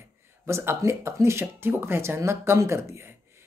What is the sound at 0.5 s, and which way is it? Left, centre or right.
Speech, right.